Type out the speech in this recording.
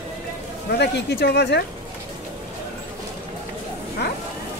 দাদা কি কি চপ আছে? হ্যাঁ।